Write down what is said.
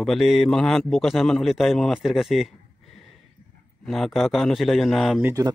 Bali, manghunt bukas naman ulit tayo mga master kasi nakakaano sila yun na medyo.